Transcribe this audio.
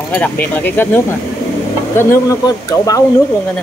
Cái đặc biệt là cái kết nước nè, kết nước nó có chỗ báo nước luôn anh em.